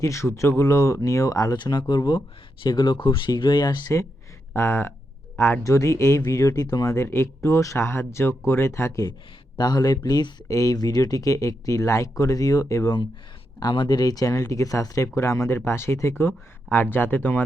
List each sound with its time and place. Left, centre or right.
0.0 s speech: left
1.5 s speech: left
4.5 s speech: left
5.6 s speech: left
6.9 s speech: left
9.6 s speech: left
10.5 s speech: left
10.8 s speech: left
13.6 s speech: left
14.3 s speech: left